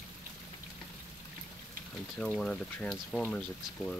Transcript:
Until one of the transformers explodes.